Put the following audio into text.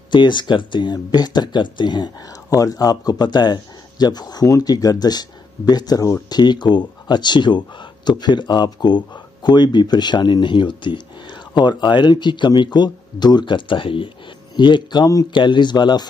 तेज़ करते हैं, बेहतर करते हैं। और आपको पता है जब खून की गर्दिश बेहतर हो, ठीक हो, अच्छी हो, तो फिर आपको कोई भी परेशानी नहीं होती। और आयरन की कमी को दूर करता है ये। कम कैलोरीज वाला।